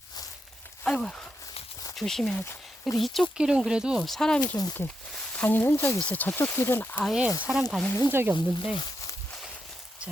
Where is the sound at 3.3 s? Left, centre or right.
Centre.